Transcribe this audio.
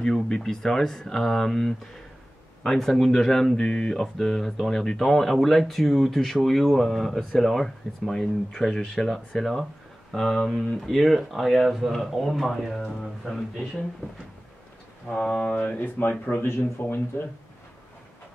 WBP Stars. I'm Sangun Dejam of the restaurant L'Air du Temps. I would like to show you a cellar. It's my treasure cellar. Here I have all my fermentation. It's my provision for winter.